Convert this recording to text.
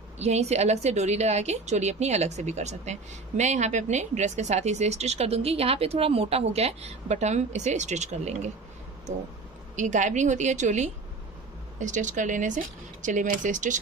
यहीं से अलग से डोरी लगा के चोली अपनी अलग से भी कर सकते हैं। मैं यहाँ पे अपने ड्रेस के साथ ही इसे स्टिच कर दूंगी। यहाँ पे थोड़ा मोटा हो गया है बट हम इसे स्टिच कर लेंगे, तो ये गायब नहीं होती है चोली स्टिच कर लेने से। चलिए मैं इसे स्टिच।